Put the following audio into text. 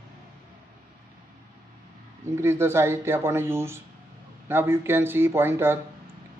Increase the size, tap on a use. Now you can see pointer.